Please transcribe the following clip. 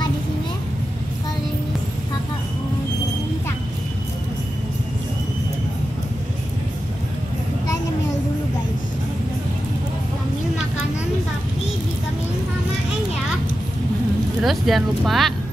Di sini kalau ini kakak mau di puncak. Kita nyemil dulu guys. Nyemil makanan tapi ditemenin sama Eng ya. Terus jangan lupa.